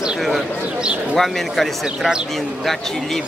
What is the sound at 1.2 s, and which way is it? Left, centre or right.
Speech, centre.